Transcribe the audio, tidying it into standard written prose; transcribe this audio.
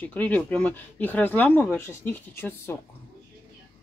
Крылья, прямо их разламываешь, и с них течет сок.